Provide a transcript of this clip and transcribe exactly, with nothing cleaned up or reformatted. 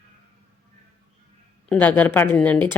దగ్గర పడిందండి.